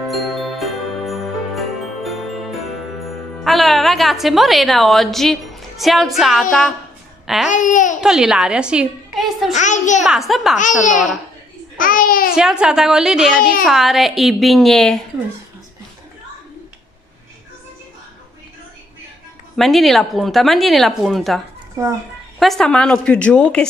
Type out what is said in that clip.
Allora ragazzi, Morena oggi si è alzata. Togli l'aria, sì. Basta, basta allora. Si è alzata con l'idea di fare i bignè. Come si fa? Aspetta. Mantieni la punta, mantieni la punta. Qua. Questa mano più giù che